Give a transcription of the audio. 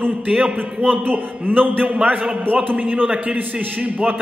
Um tempo, e quando não deu mais, ela bota o menino naquele cestinho e bota.